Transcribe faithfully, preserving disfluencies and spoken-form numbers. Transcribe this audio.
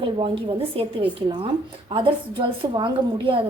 வாங்கி வந்து சேர்த்து வைக்கலாம். அதர்ஸ் ஜுவல்ஸ் வாங்க முடியாத.